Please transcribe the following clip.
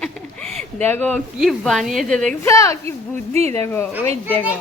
দেখো কি বানিয়েছে, দেখছো কি বুদ্ধি, দেখো ওই দেখো।